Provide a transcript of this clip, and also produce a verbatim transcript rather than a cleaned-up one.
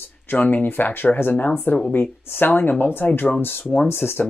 Drone manufacturer has announced that it will be selling a multi-drone swarm system.